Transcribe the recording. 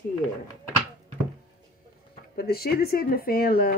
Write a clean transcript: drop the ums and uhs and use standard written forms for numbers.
Here. But the shit is hitting the fan, love.